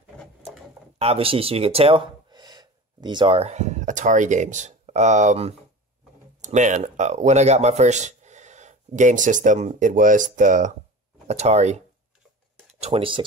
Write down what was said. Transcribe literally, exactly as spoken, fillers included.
Obviously, as you can tell, these are Atari games. Um, man, uh, when I got my first game system, it was the Atari twenty-six.